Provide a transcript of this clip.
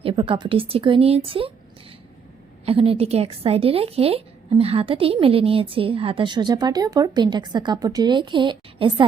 এরপর কাপড়টি স্টিচ করে নিয়েছি। এখন এটিকে এক সাইডে রেখে আমি হাতাটি মেলে নিয়েছি। হাতার সোজা পাটের উপর পেন্টাক্সা কাপড়টি রেখে এর।